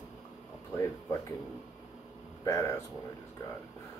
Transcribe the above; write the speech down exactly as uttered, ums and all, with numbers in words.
I'll play the fucking badass one I just got.